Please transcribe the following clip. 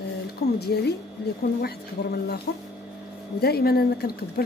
الكم ديالي اللي يكون واحد كبر من الآخر، ودائما أنا كنكبر.